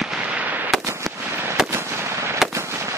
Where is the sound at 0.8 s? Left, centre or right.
Right.